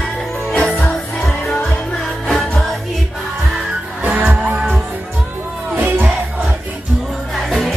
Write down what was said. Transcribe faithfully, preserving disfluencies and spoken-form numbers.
Eu sou seu herói matador de baratas. E depois de tudo a gente.